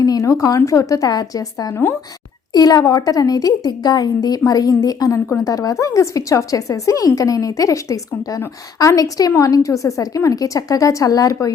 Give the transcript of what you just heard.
నేను కార్న్ఫ్లోర్తో తయారు చేస్తాను. ఇలా వాటర్ అనేది తిగ్గా అయింది, మరిగింది అని అనుకున్న తర్వాత ఇంకా స్విచ్ ఆఫ్ చేసేసి ఇంకా నేనైతే రెస్ట్ తీసుకుంటాను. ఆ next day morning చూసేసరికి మనకి చక్కగా చల్లారిపోయి.